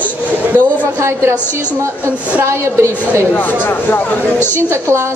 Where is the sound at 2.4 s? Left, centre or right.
Right.